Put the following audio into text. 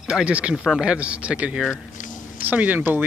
I just confirmed. I have this ticket here. Some of you didn't believe.